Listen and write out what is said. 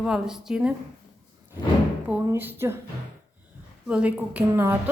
Стіни повністю велику кімнату.